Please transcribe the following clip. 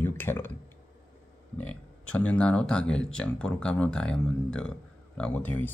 6캐럿. 네, 천연 나노 다결정, 포르카노 다이아몬드라고 되어 있습니다.